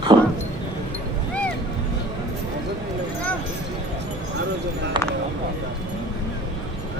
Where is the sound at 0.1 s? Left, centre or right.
Centre.